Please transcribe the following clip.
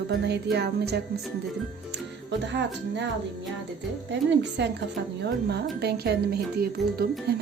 Bana hediye almayacak mısın dedim. O da hatun ne alayım ya dedi. Ben dedim ki sen kafanı yorma. Ben kendime hediye buldum.